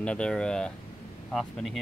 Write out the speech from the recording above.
Another halfpenny here.